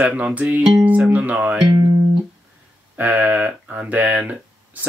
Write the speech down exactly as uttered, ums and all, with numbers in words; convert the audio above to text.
Seven on D, seven on nine, uh, and then